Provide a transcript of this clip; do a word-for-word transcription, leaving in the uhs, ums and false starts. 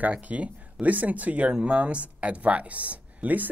Aqui. Listen to your mom's advice. Listen.